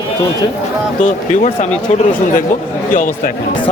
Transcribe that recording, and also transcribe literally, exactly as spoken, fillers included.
চলছে। তো ভিউয়ার্স, আমি ছোট রসুন দেখবো কি অবস্থা এখন।